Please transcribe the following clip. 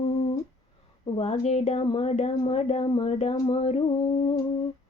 વાગે ડમ ડમ ડમ ડમરું.